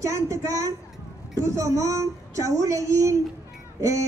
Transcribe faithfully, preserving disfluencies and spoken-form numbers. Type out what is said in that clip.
Chanteca, Pusomo, Chauleguín, eh,